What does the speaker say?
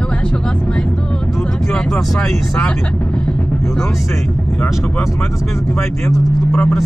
Eu acho que eu gosto mais do que o do açaí, sabe? Eu não sei. Eu acho que eu gosto mais das coisas que vai dentro do que do próprio